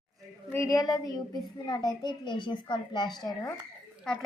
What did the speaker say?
వీడియోలో చూపిస్తున్నట్టయితే ఇట్లా వేసేసుకోవాలి ప్లాస్టర్. అట్లా.